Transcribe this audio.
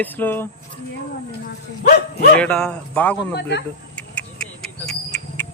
కేసులో ఏడా బాగుంది బ్లడ్.